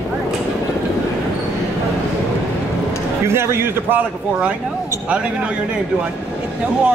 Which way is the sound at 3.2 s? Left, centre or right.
Right.